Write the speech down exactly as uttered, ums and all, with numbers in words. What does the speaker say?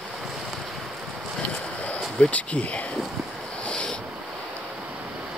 Бычки.